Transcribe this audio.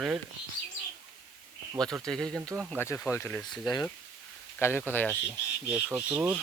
বছর থেকেই কিন্তু গাছের ফল চলে এসেছে। যাই হোক, কাজের কথায় আসি, যে শত্রুর।